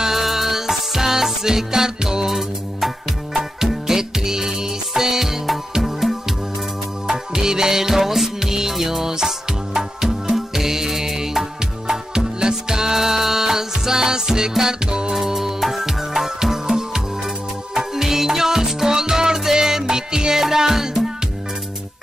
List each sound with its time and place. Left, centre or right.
0.0 s music: centre
3.8 s music: centre
7.1 s music: right